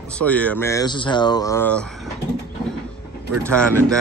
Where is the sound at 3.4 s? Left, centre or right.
Centre.